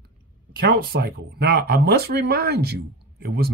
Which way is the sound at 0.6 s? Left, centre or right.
Right.